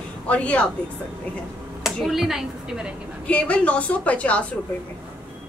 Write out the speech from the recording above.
और ये आप देख सकते हैं जी, ओनली 950 में रहेंगे मैम, केवल 950 रुपए में।